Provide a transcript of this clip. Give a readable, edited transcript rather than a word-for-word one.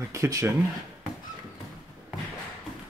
The kitchen.